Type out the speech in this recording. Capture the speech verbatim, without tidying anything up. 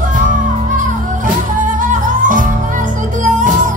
As a